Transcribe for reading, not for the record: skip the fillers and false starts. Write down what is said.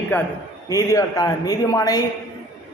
நீதிமானை.